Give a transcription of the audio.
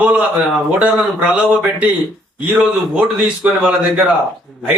ఓటర్లను ప్రలోభ పెట్టి ఈ రోజు ఓటు తీసుకొని వాళ్ళ దగ్గర.